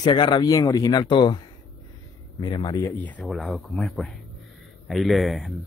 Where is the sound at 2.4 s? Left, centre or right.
Centre.